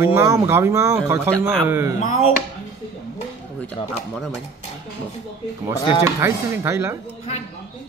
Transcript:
វិញមកមកវិញមកខោខោមកអឺ មក គឺចាប់អប់មកហ្នឹងមិញ កុំមកស្ទះជាងថៃស្ទះជាងថៃឡើយ។